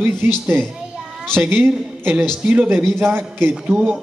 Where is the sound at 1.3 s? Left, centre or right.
Right.